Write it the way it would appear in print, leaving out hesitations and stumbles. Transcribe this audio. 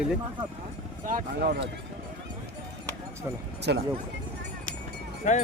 चला. चला.